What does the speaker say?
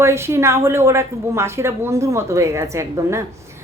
বয়সী না হলে ওরা মাসিরা বন্ধুর মতো হয়ে গেছে একদম না।